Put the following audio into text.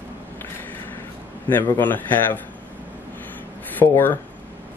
And then we're going to have 4.